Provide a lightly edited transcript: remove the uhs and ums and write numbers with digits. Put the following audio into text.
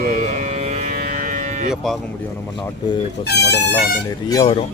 நிறைய பார்க்க முடியும். நம்ம நாட்டு பசு மாடு நல்லா வந்து நிறைய வரும்.